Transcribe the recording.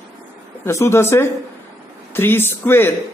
એટલે શું થશે? Three square.